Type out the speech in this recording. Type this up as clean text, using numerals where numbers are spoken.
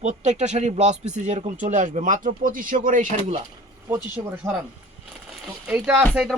প্রত্যেকটা শাড়ি ব্লাউজ পিসে যেরকম চলে আসবে, মাত্র 2500 করে এই শাড়িগুলা, 2500 করে সরান। তো এইটা আছে, এটার।